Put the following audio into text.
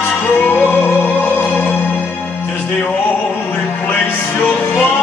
Grow. 'Tis the only place you'll find.